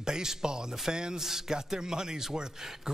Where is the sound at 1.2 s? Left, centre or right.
Centre.